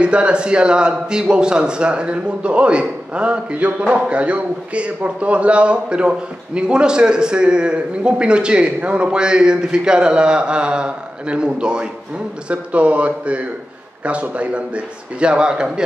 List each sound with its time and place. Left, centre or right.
0.0 s a man's voice: centre